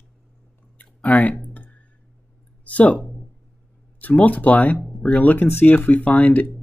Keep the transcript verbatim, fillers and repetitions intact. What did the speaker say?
All right, so to multiply, we're gonna look and see if we find